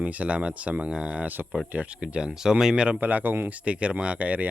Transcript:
Maraming salamat sa mga supporters ko dyan. So may meron pala akong sticker mga ka-area.